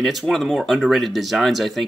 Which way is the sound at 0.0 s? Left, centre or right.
Centre.